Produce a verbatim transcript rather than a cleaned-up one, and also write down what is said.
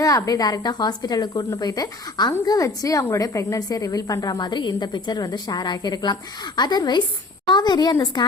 அப்படியே டேரெக்டாக ஹாஸ்பிட்டலுக்கு கூட்டின்னு போயிட்டு அங்கே வச்சு அவங்களுடைய ப்ரெக்னன்சியை ரிவீல் பண்ணுற மாதிரி இந்த பிக்சர் வந்து ஷேர் ஆகியிருக்கலாம். அதர்வைஸ் காவேரி அந்த ஸ்கேன்.